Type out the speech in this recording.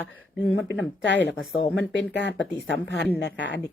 หนึ่งมันเป็นน้ำใจแล้วก็สองมันเป็นการปฏิสัมพันธ์นะคะ อันนี้